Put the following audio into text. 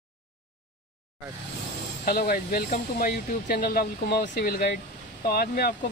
Hello guys, welcome to my YouTube channel Rahul Kumar civil guide. तो आज मैं आपको